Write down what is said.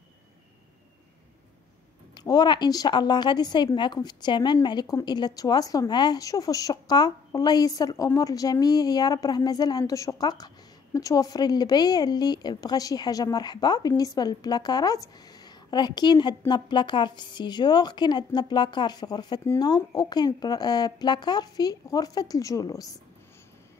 وراه ان شاء الله غادي يصايب معكم في الثمن، ما عليكم الا تواصلوا معاه. شوفوا الشقة، والله ييسر الأمور للجميع يا رب. راه مازال عنده شقق متوفرين للبيع، اللي بغى شي حاجة مرحبا. بالنسبة للبلاكارات راه كاين عندنا بلاكار في ال séjour، كاين عندنا بلاكار في غرفة النوم، وكاين بلاكار في غرفة الجلوس.